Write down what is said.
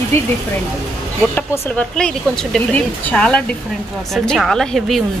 ఇది డిఫరెంట్. గుట్ట పూసల వర్క్ లో ఇది కొంచెం డిఫరెంట్. ఇది చాలా డిఫరెంట్ వర్క్ అండి. చాలా హెవీ ఉంది.